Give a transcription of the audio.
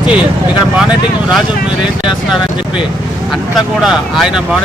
ఇక్కడ మానిటరింగ్ రాజు మీరు ఏం చేస్తున్నారని చెప్పి అంతా కూడా ఆయన.